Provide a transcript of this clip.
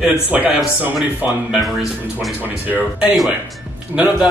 It's like I have so many fun memories from 2022. Anyway, none of that